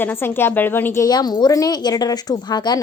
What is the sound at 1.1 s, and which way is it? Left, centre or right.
Speech, left.